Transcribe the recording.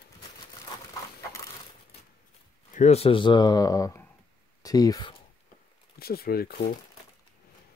Here's his teeth, which is really cool.